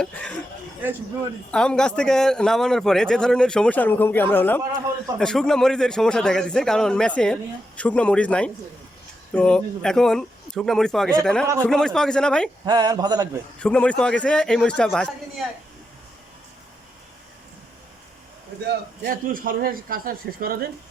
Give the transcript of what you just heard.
আম গাছ থেকে নামানোর পরে যে ধরনের সমস্যার মুখোমুখি আমরা হলাম, শুকনো মরিচের সমস্যা দেখা দিচ্ছে, কারণ ম্যাচে শুকনো মরিচ নাই। তো এখন শুকনো মরিচ পাওয়া গেছে, তাই না? শুকনো মরিচ পাওয়া গেছে না ভাই? হ্যাঁ, আর ভাজা লাগবে। শুকনো মরিচ পাওয়া গেছে, এই মরিচটা ভাজ। তুই সর্বশেষ কাজটা শেষ করে দিন।